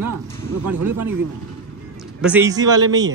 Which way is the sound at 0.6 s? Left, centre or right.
Right.